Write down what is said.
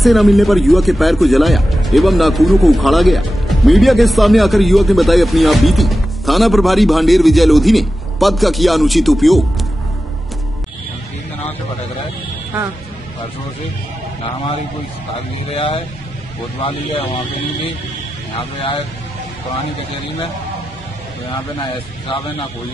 न मिलने पर युवक के पैर को जलाया एवं नाखूनों को उखाड़ा गया। मीडिया के सामने आकर युवक ने बताई अपनी आप बीती। थाना प्रभारी भांडेर विजय लोधी ने पद का किया अनुचित उपयोग। 3 दिनों से भटक रहे। हाँ। परसों से ना हमारी कोई शिकायत ले रहा है, कोतवाली है वहाँ पे नहीं ली, यहाँ पे आए पुरानी कचहरी में तो यहाँ पे ना एसपी साहब है ना कोई।